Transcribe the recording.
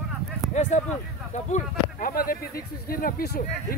Σταμπούλ, Σταμπούλ, άμα δεν πηδήξεις γύρνα πίσω.